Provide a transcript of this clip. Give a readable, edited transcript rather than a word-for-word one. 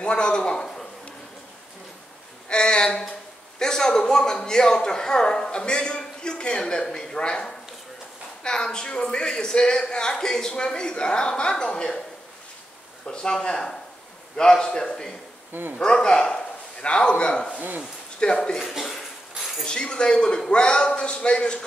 One other woman. And this other woman yelled to her, "Amelia, you can't let me drown." Now, I'm sure Amelia said, "I can't swim either. How am I going to help you?" But somehow, God stepped in. Her God and our God stepped in. And she was able to grab this lady's